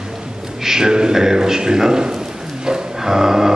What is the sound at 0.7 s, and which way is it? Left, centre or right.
A man's voice, right.